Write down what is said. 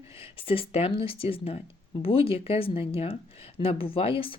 Системності знань. Будь-яке знання набуває